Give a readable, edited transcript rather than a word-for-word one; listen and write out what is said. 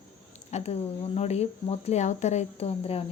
ಅದು ನೋಡಿ ಮೊದಲು ಯಾವ ಥರ ಇತ್ತು ಅಂದರೆ.